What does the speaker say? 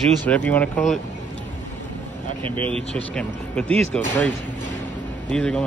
Juice, whatever you want to call it. I can barely twist the camera, but these go crazy. These are going.